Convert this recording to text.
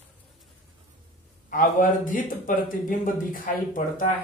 आवर्धित प्रतिबिंब दिखाई पड़ता।